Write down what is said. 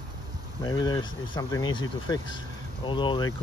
Maybe there's something easy to fix, although they